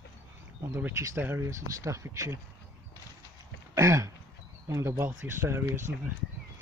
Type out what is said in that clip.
One of the richest areas in Staffordshire. One of the wealthiest areas in the